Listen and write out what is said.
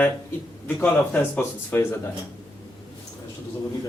I wykonał w ten sposób swoje zadania. Jeszcze do zawodnika.